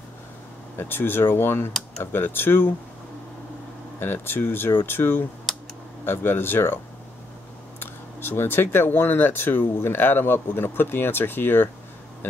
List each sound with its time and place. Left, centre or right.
0.7 s speech: left
1.7 s a sound: centre
2.1 s speech: left
4.0 s speech: left
7.8 s speech: left